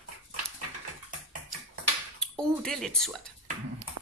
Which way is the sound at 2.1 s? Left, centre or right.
Centre.